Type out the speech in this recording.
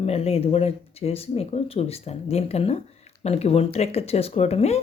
మళ్ళీ ఇది కూడా చేసి మీకు చూపిస్తాను. దీనికన్నా మనకి ఒంటరెక్క చేసుకోవటమే.